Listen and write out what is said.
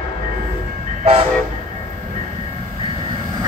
(no speech)